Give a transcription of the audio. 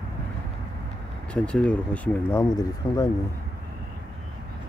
전체적으로 보시면 나무들이 상당히.